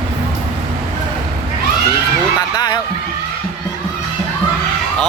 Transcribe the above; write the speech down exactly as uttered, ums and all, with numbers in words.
สีชมพูตัดได้ครับ